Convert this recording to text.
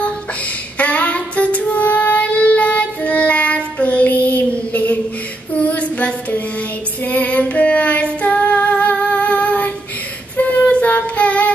At the twilight's last gleaming, whose broad stripes and bright stars through the